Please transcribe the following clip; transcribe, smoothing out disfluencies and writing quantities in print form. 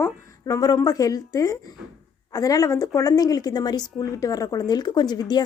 ரொம்ப ரொம்ப ஹெல்த்து. அதனால் வந்து குழந்தைங்களுக்கு இந்த மாதிரி ஸ்கூல் விட்டு வர்ற குழந்தைகளுக்கு கொஞ்சம் வித்தியாசம்.